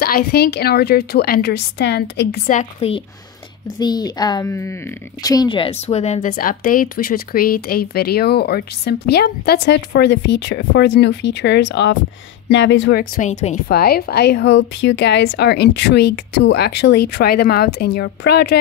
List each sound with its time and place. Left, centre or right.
0.0 s speech: left
3.8 s speech: centre; by 18.6 s left